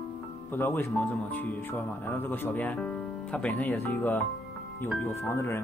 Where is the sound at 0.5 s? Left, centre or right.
Left.